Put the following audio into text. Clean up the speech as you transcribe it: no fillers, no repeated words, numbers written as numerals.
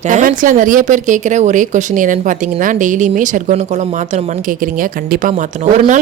கமெண்ட்ஸ்ல நிறைய பேர் கேட்குற ஒரே கொஸ்டின் என்னன்னு பார்த்தீங்கன்னா, டெய்லியுமே ஷர்கோன கோலம் மாற்றணுமான்னு கேட்குறீங்க. கண்டிப்பாக மாற்றணும். ஒரு நாள்.